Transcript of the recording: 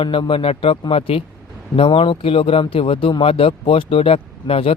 નંબરના ટ્રકમાંથી 99 કિલોગ્રામથી વધુ માદક પોસ્ટ ડોડાના.